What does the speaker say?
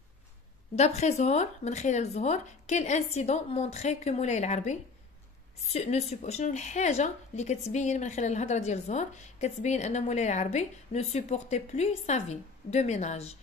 D'après زهور، من خلال زهور، quel incident montrait que مولاي العربي ne شنو الحاجة اللي كتبين من خلال الهضرة ديال زهور كتبين ان مولاي العربي ne supportait plus sa vie de ménage؟